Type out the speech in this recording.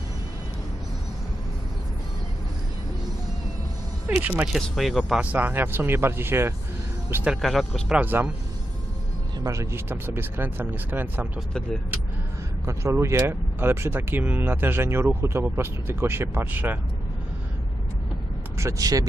No i trzymajcie swojego pasa. Ja w sumie bardziej się lusterka rzadko sprawdzam. Chyba że gdzieś tam sobie skręcam, nie skręcam, to wtedy kontroluję, ale przy takim natężeniu ruchu to po prostu tylko się patrzę przed siebie.